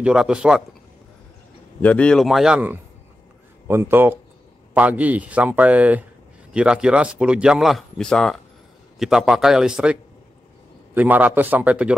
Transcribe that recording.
700 watt. Jadi lumayan untuk pagi sampai kira-kira 10 jam lah bisa kita pakai listrik 500 sampai 700